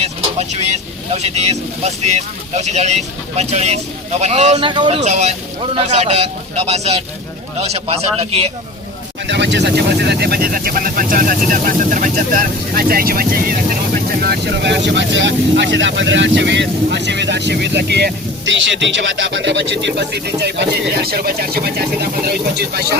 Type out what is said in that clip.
25, 930, 35, 940, 45, 950, 55, 960, 965, 965 lucky. 15, 25, 700, 35, 700, 25, 750, 55, 704, 5, 70, 75, 880, 85, 85, 790, 95, 800 रुपये, 805, 810, 15, 820, 820, 820 lucky. 300, 300, 10, 15, 25, 30, 35, 30, 40, 45, 400 रुपये, 405, 410, 15, 20, 25, 500.